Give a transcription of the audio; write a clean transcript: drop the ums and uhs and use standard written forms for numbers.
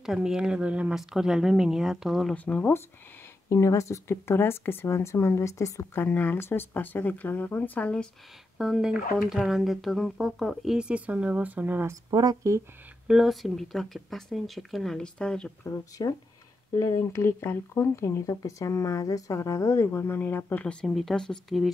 También le doy la más cordial bienvenida a todos los nuevos y nuevas suscriptoras que se van sumando a este su canal, su espacio de Claudia González, donde encontrarán de todo un poco. Y si son nuevos o nuevas por aquí, los invito a que pasen, chequen la lista de reproducción, le den clic al contenido que sea más de su agrado. De igual manera, pues los invito a suscribirse.